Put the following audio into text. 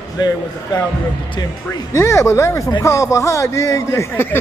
Larry was the founder of the Tempree. Yeah, but Larry's from Carver High.